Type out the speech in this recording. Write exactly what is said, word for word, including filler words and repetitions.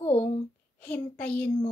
Kung hintayin mo.